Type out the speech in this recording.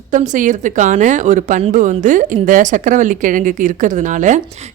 சுத்தம் செய்யறதுக்கான ஒரு பண்பு வந்து இந்த சக்கரவள்ளி கிழங்குக்கு இருக்கிறதுனால.